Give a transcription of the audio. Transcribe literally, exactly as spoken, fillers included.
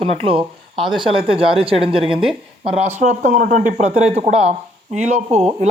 ఆదేశాలు అయితే జారీ చేయడం జరిగింది. మరి రాష్ట్ర వ్యాప్తంగా ఉన్నటువంటి ప్రతి రైతు కూడా ఈలోపు ఇలా.